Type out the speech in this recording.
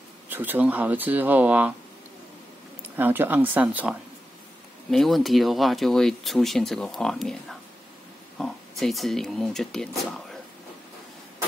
储存好了之后啊，然后就按上传，没问题的话就会出现这个画面了。哦，这支萤幕就点着了。